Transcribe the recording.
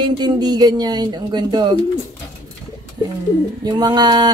Yung tindigan niya. And ang ganda. Ayan. Yung mga